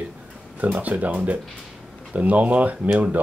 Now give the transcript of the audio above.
Turn upside down, that the normal male dog.